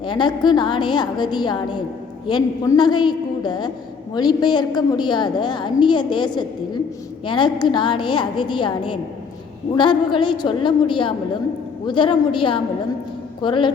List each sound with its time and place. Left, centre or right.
0.0 s a woman's voice: centre